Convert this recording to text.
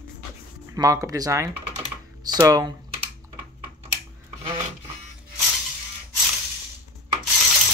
Mock-up design. So.